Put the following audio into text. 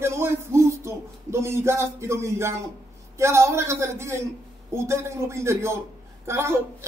Que no es justo, dominicanas y dominicanos, que a la hora que se le tiren, usted tenga ropa interior. Carajo.